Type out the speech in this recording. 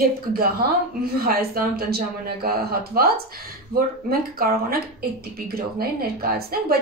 Երբ կգա, հա, Հայաստանում տեն ժամանակահատված, որ մենք կկարողանանք այդ տիպի գրողներին ներկայացնենք, բայց։